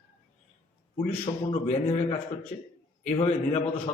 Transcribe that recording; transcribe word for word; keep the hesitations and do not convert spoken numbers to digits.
Police সম্পূর্ণ বেআইনিভাবে কাজ করছে। এইভাবে নিরাপদ।